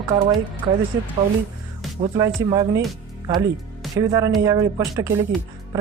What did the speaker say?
कारवाई, कायदेशीर पावले उचलायची मागणी आली. ठेवीदारांनी यावेळी स्पष्ट केले की.